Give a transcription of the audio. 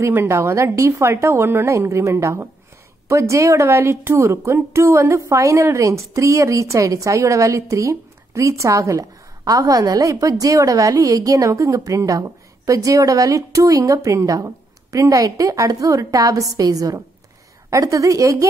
Increment ஆகும். அதான் டிஃபால்ட்டா ஒன்று ஒன்றா இன்க்ரிமெண்ட் ஆகும். இப்போ ஜேயோட வேல்யூ 2 இருக்கும். 2 வந்து ஃபைனல் ரேஞ்ச் 3 ரீச் ஆயிடுச்சு. ஐயோட வேல்யூ 3 ரீச் ஆகல. ஆகாதனால இப்போ ஜேயோட வேல்யூ எகெயின் நமக்கு இங்க பிரிண்ட் ஆகும். இப்போ ஜேயோட வேல்யூ 2 இங்க பிரிண்ட் ஆகும். பிரிண்ட் ஆயிட்டு அடுத்தது ஒரு டேப் ஸ்பேஸ் வரும். அடுத்தது எகெயின்.